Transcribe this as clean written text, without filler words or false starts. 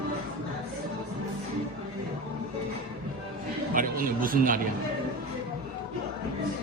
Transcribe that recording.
아니, 오늘 무슨 날이야?